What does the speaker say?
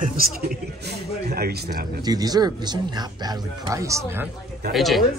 Just kidding. I used to have them. Dude, these are not badly priced, man. AJ.